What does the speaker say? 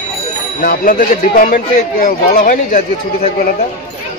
না, আপনাদেরকে ডিপার্টমেন্ট থেকে বলা হয়নি যে আজকে ছুটি থাকবে না? তা?